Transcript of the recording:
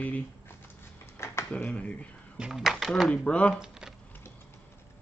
80. Put that in a 130, bruh.